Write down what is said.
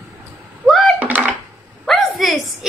What? What is this?